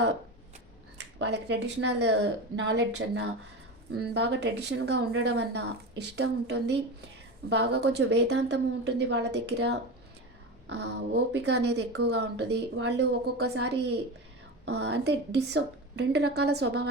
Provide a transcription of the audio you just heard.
వాళ్ళకి traditional knowledge అన్న, బాగా ట్రెడిషనల్గా ఉండడం అన్న ఇష్టం ఉంటుంది. బాగా కొంచెం వేదాంతము ఉంటుంది వాళ్ళ దగ్గర. ఓపిక అనేది ఎక్కువగా ఉంటుంది. వాళ్ళు ఒక్కొక్కసారి అంటే రెండు రకాల స్వభావాలు.